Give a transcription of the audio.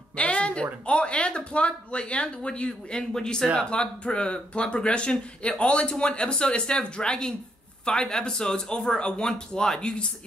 That's important. And the plot, like, and what you said about plot progression, it all into one episode instead of dragging 5 episodes over a one plot. You